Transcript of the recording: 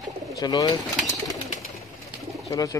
चलो चलो चलो।